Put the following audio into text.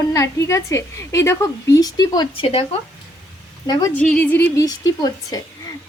না, ঠিক আছে? এই দেখো বৃষ্টি পড়ছে, দেখো দেখো ঝিরি ঝিরি বৃষ্টি পড়ছে।